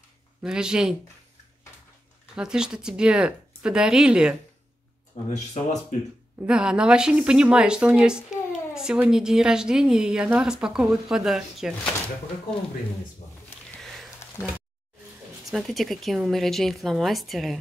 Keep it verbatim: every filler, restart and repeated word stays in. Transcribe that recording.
Мэри Джейн, смотри, что тебе подарили. Она еще сама спит. Да, она вообще не понимает, что у нее сегодня день рождения, и она распаковывает подарки. Да по какому времени смотреть? Да. Смотрите, какие у Мэри Джейн фломастеры.